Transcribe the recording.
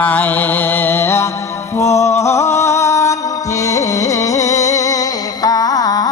พ้นที่กา